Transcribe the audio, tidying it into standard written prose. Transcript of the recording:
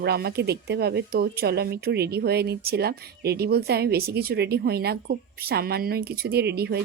আমাকে দেখতে পাবে। তো চলো আমি একটু রেডি হয়ে নিচ্ছিলাম। রেডি বলতে আমি বেশি কিছু রেডি হই না, খুব সামান্যই কিছু দিয়ে রেডি হয়ে।